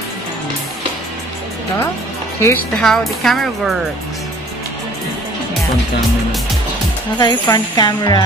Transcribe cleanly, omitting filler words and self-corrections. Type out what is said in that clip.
So, here's how the camera works. Yeah. Front camera. Okay, front camera.